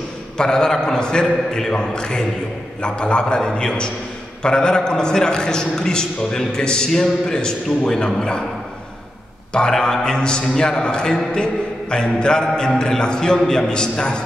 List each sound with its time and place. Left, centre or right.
0.4 s a man's voice: centre
9.5 s a man's voice: centre